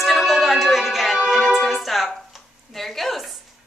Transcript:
Just going to hold on to it again and it's going to stop. There it goes.